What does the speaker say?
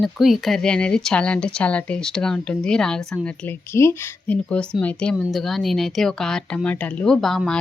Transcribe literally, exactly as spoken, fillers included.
మనకు ఈ కర్రీ అనేది చాలా అంటే చాలా టేస్ట్గా ఉంటుంది రాగి సంగట్లకి. దీనికోసం అయితే ముందుగా నేనైతే ఒక ఆరు టమాటాలు బాగా.